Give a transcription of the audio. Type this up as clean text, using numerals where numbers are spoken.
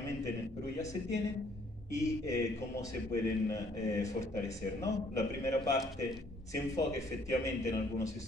En el Perú ya se tienen y cómo se pueden fortalecer, ¿no? La primera parte se enfoca efectivamente en algunos